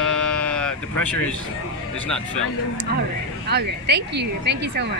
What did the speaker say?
The pressure is not felt. All right. Thank you. Thank you so much.